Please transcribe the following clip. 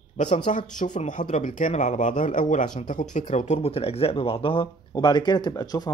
بس أنصحك تشوف المحاضرة بالكامل على بعضها الأول عشان تاخد فكرة وتربط الأجزاء ببعضها، وبعد كده تبقى تشوفها.